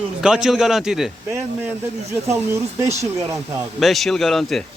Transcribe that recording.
Kaç yıl garantiydi? Beğenmeyenden ücret almıyoruz. 5 yıl garanti abi. 5 yıl garanti.